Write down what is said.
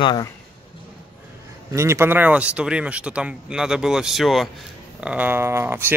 Знаю. Мне не понравилось в то время, что там надо было все